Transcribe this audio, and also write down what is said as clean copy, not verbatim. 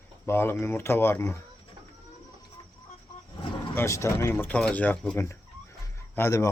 Bakalım yumurta var mı? Kaç tane yumurta alacak bugün? Hadi bakalım.